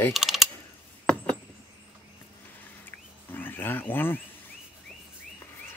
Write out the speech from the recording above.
There's that one.